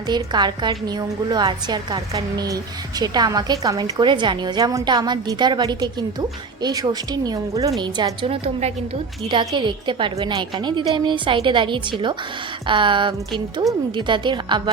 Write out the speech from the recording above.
কার কার নিয়মগুলো আছে আর কার কার নেই সেটা আমাকে কমেন্ট করে জানিও। যেমনটা আমার দিদার বাড়িতে কিন্তু এই ষষ্ঠীর নিয়মগুলো নেই, যার জন্য তোমরা কিন্তু দিদাকে দেখতে পারবে না এখানে। দিদা এমনি সাইডে দাঁড়িয়েছিল, কিন্তু দিদাদের আবার।